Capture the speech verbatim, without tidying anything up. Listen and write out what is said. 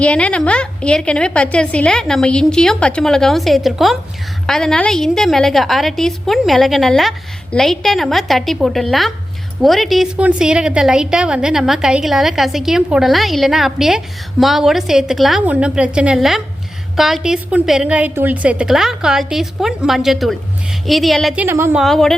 ஏன்னா நம்ம ஏற்கனவே பச்சரிசியில் நம்ம இஞ்சியும் பச்சை மிளகாவும் சேர்த்துருக்கோம். அதனால் இந்த மிளகு அரை டீஸ்பூன் மிளகு நல்லா லைட்டாக நம்ம தட்டி போட்டுடலாம். ஒரு டீஸ்பூன் சீரகத்தை லைட்டாக வந்து நம்ம கைகளால் கசக்கியும் போடலாம், இல்லைன்னா அப்படியே மாவோடு சேர்த்துக்கலாம், ஒன்றும் பிரச்சனை இல்லை. கால் டீஸ்பூன் பெருங்காயத்தூள் சேர்த்துக்கலாம், கால் டீஸ்பூன் மஞ்சத்தூள். இது எல்லாத்தையும் நம்ம மாவோடு.